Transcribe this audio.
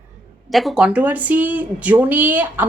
দেখো, কন্ট্রোভার্সি জোনে।